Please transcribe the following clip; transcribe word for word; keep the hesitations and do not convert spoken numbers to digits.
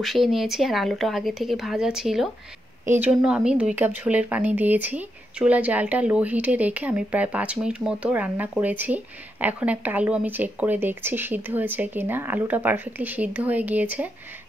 কষিয়ে নিয়েছি, আর আলুটা আগে থেকে ভাজা ছিল, এই জন্য আমি দুই কাপ ঝোলের পানি দিয়েছি। চুলা জালটা লো হিটে রেখে আমি প্রায় পাঁচ মিনিট মতো রান্না করেছি। এখন একটা আলু আমি চেক করে দেখছি সিদ্ধ হয়েছে কিনা। আলুটা পারফেক্টলি সিদ্ধ হয়ে গিয়েছে।